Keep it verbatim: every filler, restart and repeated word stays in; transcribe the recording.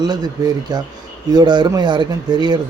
நல்லது பேரிக்காய். இதோட அருமை யாருக்கும் தெரியறது.